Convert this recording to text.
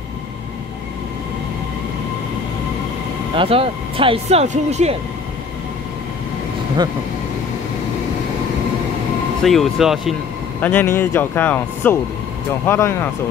然后说彩色出现，是有次哦，新3009开往寿里，往花东银行寿。